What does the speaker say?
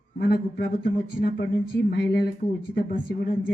మనకు ప్రభుత్వం వచ్చినప్పటి నుంచి మహిళలకు ఉచిత బస్సు ఇవ్వడం.